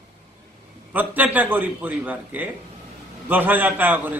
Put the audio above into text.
প্রত্যেকটা গরিব পরিবারকে 10,000 টাকা করে।